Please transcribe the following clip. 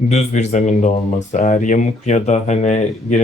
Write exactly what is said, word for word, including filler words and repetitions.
Düz bir zeminde olması. Eğer yamuk ya da hani.